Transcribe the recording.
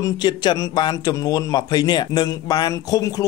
ជាតិចិនបានចំនួន20នាក់ និងបានឃុំខ្លួន។